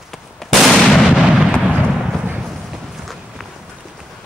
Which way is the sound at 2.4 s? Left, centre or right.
Centre.